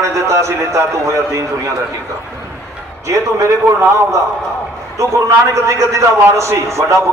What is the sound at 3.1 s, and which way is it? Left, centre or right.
Speech, right.